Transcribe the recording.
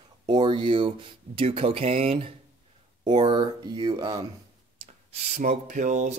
or you do cocaine, or you smoke pills.